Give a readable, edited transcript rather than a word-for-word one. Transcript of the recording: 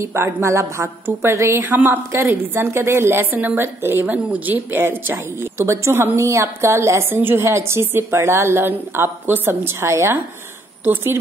पाठमाला भाग 2 पढ़ रहे हैं। हम आपका रिवीजन कर रहे हैं लेसन नंबर 11 मुझे पैर चाहिए। तो बच्चों हमने आपका लेसन जो है अच्छे से पढ़ा, लर्न आपको समझाया। तो फिर।